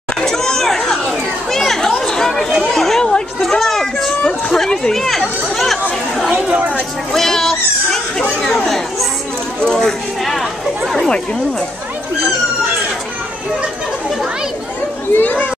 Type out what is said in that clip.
The whale likes the dogs. That's crazy. Well, they could care less. Oh my God.